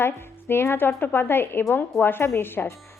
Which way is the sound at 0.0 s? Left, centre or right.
Left.